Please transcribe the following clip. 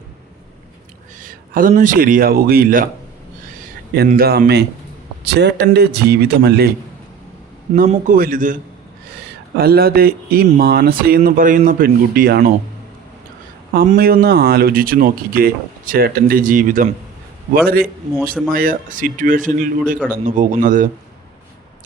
അതൊന്നും ശരിയാവുകയില്ല. എന്താ അമ്മേ, ചേട്ടന്റെ ജീവിതമല്ലേ നമുക്ക് വലുത്? അല്ലാതെ ഈ മാനസ എന്ന് പറയുന്ന പെൺകുട്ടിയാണോ? അമ്മയൊന്ന് ആലോചിച്ചു നോക്കിക്കേ, ചേട്ടന്റെ ജീവിതം വളരെ മോശമായ സിറ്റുവേഷനിലൂടെ കടന്നു പോകുന്നത്.